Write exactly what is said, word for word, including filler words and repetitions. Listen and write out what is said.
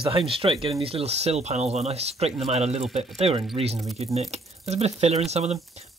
The home straight, getting these little sill panels on. I straightened them out a little bit, but they were in reasonably good nick. There's a bit of filler in some of them.